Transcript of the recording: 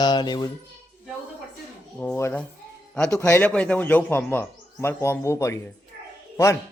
ને એ બધું. જવું તો પડશે જ ને. હોવે. હા, તું ખાઈ લે, પછી તો હું જઉં ફોર્મમાં, મારે કોમ બહુ પડ્યું છે. હોન.